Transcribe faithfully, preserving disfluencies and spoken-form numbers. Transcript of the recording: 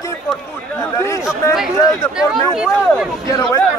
For food. And the rich man tell the poor man, get away.